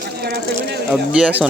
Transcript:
1100.